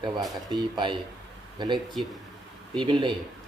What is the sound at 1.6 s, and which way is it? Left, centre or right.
Speech, centre.